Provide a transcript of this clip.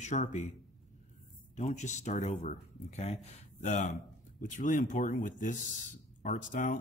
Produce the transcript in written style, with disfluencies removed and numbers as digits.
Sharpie, don't just start over, okay? What's really important with this art style